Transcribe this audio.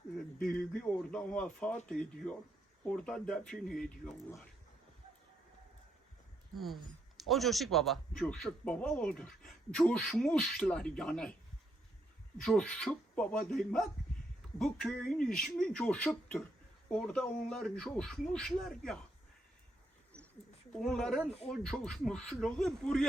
Büyüğü oradan vefat ediyor. Orada defin ediyorlar. O Coşuk Baba. Coşuk Baba odur. Coşmuşlar yani. Coşuk Baba demek bu köyün ismi Coşuk'tur. Orada onlar coşmuşlar ya. Onların o coşmuşluğu buraya.